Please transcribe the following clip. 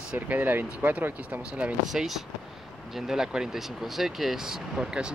Cerca de la 24, aquí estamos en la 26, yendo a la 45C, que es por casi